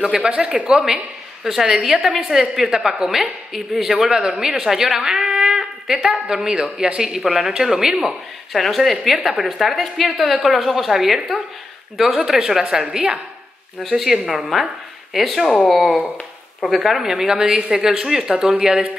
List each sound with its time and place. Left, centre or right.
0.0 s a woman's voice: centre
1.4 s a woman's voice: centre
7.0 s speech: centre
8.1 s a woman's voice: centre
13.8 s a woman's voice: centre